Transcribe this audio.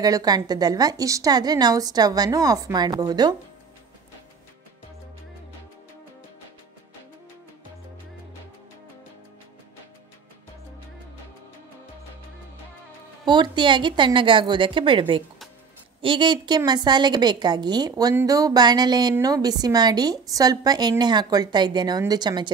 ಕಾಣ್ತದಲ್ವ, ಇಷ್ಟಾದರೆ ನಾವು ಸ್ಟವನ್ನು ಆಫ್ ಮಾಡಬಹುದು. ಪೂರ್ತಿಯಾಗಿ ತಣ್ಣಗಾಗುವುದಕ್ಕೆ ಬಿಡಬೇಕು. ಈಗ ಇದಕ್ಕೆ ಮಸಾಲೆಗೆ ಬೇಕಾಗಿ ಒಂದು ಬಾಣಲೆಯನ್ನು ಬಿಸಿ ಮಾಡಿ ಸ್ವಲ್ಪ ಎಣ್ಣೆ ಹಾಕ್ಕೊಳ್ತಾ ಇದ್ದೇನೆ, 1 ಚಮಚ.